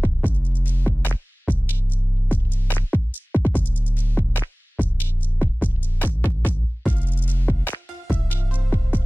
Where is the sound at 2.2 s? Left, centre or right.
Left.